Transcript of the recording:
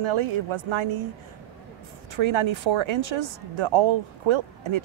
It was 93, 94 inches, the whole quilt, and it